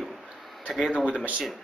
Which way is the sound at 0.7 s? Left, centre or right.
Centre.